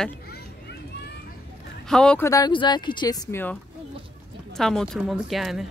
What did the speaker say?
Hava o kadar güzel ki hiç esmiyor. Tam oturmalık yani.